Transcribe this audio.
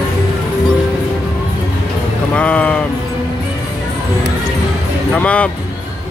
Come on. Come on.